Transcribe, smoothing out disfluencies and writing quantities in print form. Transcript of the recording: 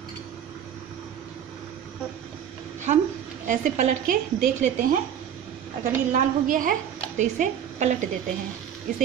हम ऐसे पलट के देख लेते हैं, अगर ये लाल हो गया है तो इसे पलट देते हैं। इसे।